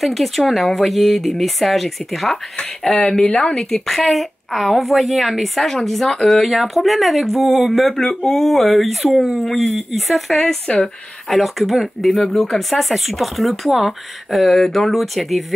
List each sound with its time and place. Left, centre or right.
0.0 s a woman's voice: centre
3.3 s speech: left
3.8 s a woman's voice: centre
10.7 s speech: left
11.2 s a woman's voice: centre
12.1 s a woman's voice: centre